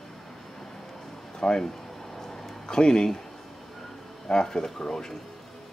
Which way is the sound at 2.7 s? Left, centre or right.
Left.